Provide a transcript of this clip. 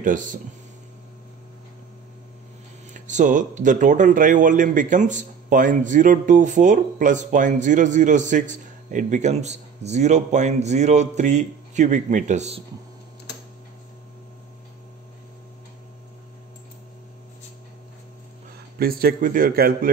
So the total dry volume becomes 0.024 plus 0.006, it becomes 0.03 cubic meters. Please check with your calculator.